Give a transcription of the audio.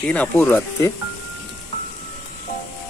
තියෙන අපූර්වත්වය.